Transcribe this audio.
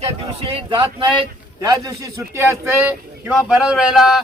त्या दिवशी जात नाहीत, त्या दिवशी सुट्टी असते किंवा बऱ्याच वेळेला.